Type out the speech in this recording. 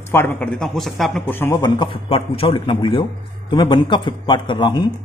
Part में कर देता हूं। हो सकता है आपने क्वेश्चन नंबर 1 का फिफ्थ पार्ट पूछा हो, लिखना भूल गए हो, तो मैं 1 का फिफ्थ पार्ट कर रहा हूं।